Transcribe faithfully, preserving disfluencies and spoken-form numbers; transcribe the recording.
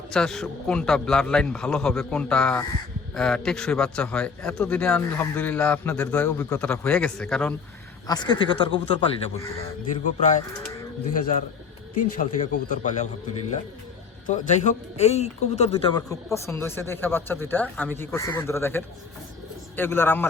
বাচ্চা কোনটা blood line ভালো হবে, কোনটা টেকসই বাচ্চা হয়, এতদিনে আলহামদুলিল্লাহ আপনাদের দয়া অভিজ্ঞতাটা হয়ে গেছে। কারণ আজকে থেকে তার কবুতর পালি না বন্ধুরা, দীর্ঘ প্রায় দুই হাজার তিন সাল থেকে কবুতর পালি আলহামদুলিল্লাহ। তো যাই হোক, এই কবুতর দুইটা আমার খুব পছন্দ হয়েছে দেখে বাচ্চা দুইটা আমি কি করছি বন্ধুরা দেখেন, এগুলার আম্মার।